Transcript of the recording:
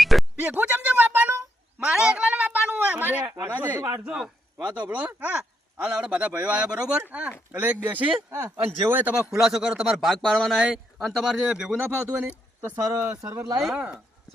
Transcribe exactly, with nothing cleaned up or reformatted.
ભેગું ચમ ચમ વાપવાનું? મારે એકલાને વાપવાનું હોય મારે. કોનાજી? વાંચજો. વાત સાંભળો. હા. હાલ આપણે બધા ભાઈઓ આયા બરોબર? હા. એટલે એક બેસી હા. અને જે હોય તમારે ખુલાસો કરો, તમારે ભાગ પાડવાના હે અને તમારે જે ભેગું ના ફાવતું હોય ને તો સર સર્વર લાવી. હા.